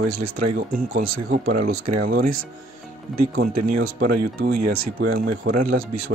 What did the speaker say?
Vez les traigo un consejo para los creadores de contenidos para YouTube y así puedan mejorar las visualizaciones.